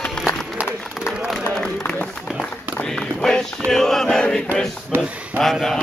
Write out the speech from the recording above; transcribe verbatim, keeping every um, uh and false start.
We wish you a Merry Christmas. We wish you a Merry Christmas and a